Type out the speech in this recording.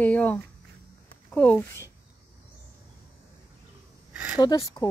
E, ó, couve. Todas couve.